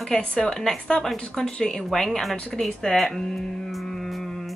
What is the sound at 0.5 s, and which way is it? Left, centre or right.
Speech, centre.